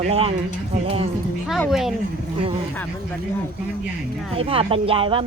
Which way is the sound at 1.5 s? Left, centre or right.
Centre.